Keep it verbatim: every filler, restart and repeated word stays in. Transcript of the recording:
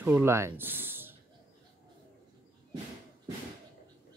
Two lines.